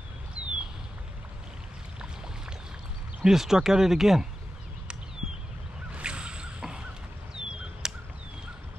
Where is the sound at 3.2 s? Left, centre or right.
Centre.